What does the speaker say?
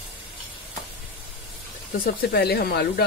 तो सबसे पहले हम आलू डाल।